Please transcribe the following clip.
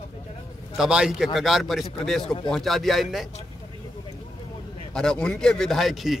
तबाही के कगार पर इस प्रदेश को पहुंचा दिया इनने, और उनके विधायक ही।